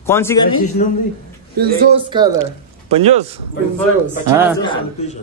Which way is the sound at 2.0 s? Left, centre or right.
Centre.